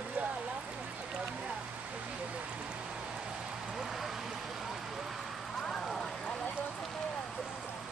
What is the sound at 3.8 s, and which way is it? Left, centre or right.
Vehicle, centre.